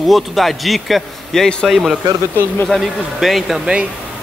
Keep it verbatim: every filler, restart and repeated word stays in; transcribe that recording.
O outro, dá dica. E é isso aí, mano. Eu quero ver todos os meus amigos bem também.